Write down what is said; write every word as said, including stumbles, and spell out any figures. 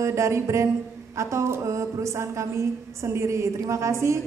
Dari brand atau uh, perusahaan kami sendiri. Terima kasih.